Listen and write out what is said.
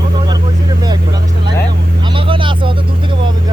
আমার ওখানে আছে, অত দূর থেকে।